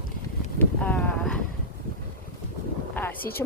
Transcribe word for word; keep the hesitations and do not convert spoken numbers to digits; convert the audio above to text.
อ่า อ่าสีชม